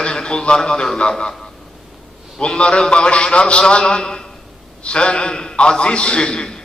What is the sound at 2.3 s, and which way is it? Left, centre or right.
A man's voice, left.